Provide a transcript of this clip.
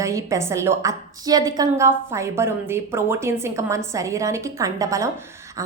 ఈ పెసల్లో అత్యధికంగా ఫైబర్ ఉంది, ప్రోటీన్స్, ఇంకా మన శరీరానికి కండబలం.